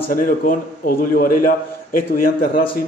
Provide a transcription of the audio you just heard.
Manzanero con Obdulio Varela, Estudiantes Racing.